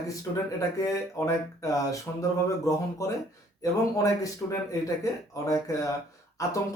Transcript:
Student এটাকে অনেক সুন্দরভাবে গ্রহণ করে এবং অনেক স্টুডেন্ট এটাকে অনেক আতঙ্ক।